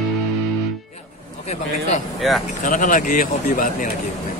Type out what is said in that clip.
Ya, oke Bang Desa. Ya. Sekarang kan lagi hobi banget nih, lagi.